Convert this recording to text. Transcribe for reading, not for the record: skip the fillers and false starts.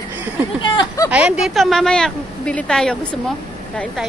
Ayan dito, mamaya bili tayo. Gusto mo? Kain tayo.